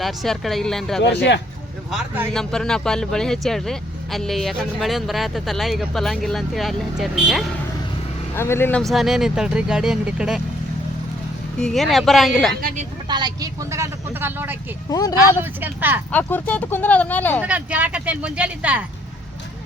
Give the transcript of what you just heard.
ಅರ್ಶಾರ್ ಕಡೆ ಇಲ್ಲನ್ರಿ ಅದಲ್ಲಿ. ನಮ್ಮ ಪರ್ಣಪ್ಪ ಅಲ್ಲಿ ಬಳಿ ಹಚ್ಚಾಳ್ರಿ ಅಲ್ಲಿ, ಯಾಕಂದ್ರೆ ಮಳೆ ಒಂದು ಬರತೈತಲ್ಲ ಈಗ, ಪಲಾಂಗಿಲ್ಲ ಅಂತೇಳಿ ಅಲ್ಲಿ ಹಚ್ಚಾರ್ರಿ ಈಗ. ಆಮೇಲೆ ಇಲ್ಲಿ ನಮ್ಮ ಸಾನೆ ನಿಂತಳ್ರಿ ಗಾಡಿ ಅಂಗಡಿ ಕಡೆ. ಈಗೇನು ವ್ಯಾಪಾರ ಹಂಗಿಲ್ಲ. ಹಂಗ ನಿಂತು ಬಿಟ್ಟಾಳ ಅಕ್ಕಿ, ಕುಂದಗಲ್ ಕುಂದಗಲ್ ನೋಡಕ್ಕಿ. ಹ್ಞೂ ರೀ. ಆ ಕುರ್ಚಿ ಐತೆ, ಕುಂದ್ರ ಅದ್ರ ಮೇಲೆ. ಕುಂದಗಲ್ ಕೇಳಾಕತ್ತೇನ್ ಮುಂಜಾನಿದ್ದ.